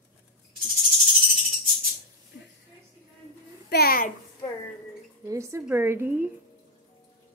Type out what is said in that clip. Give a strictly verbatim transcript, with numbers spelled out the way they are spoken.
Bad bird. Here's the birdie.